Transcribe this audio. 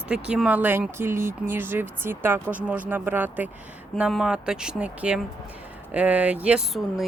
Такі маленькі літні живці також можна брати на маточники. Є суни.